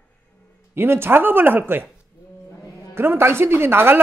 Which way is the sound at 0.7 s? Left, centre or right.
Right.